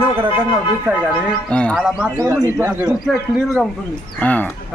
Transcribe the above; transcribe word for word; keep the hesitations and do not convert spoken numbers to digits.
ఒక రకంగా చూస్తాయి కానీ అలా మాత్రం నీకు చూస్తే క్లియర్ గా ఉంటుంది. ఆ.